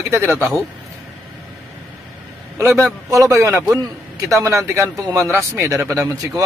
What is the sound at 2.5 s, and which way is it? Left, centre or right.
Speech, right.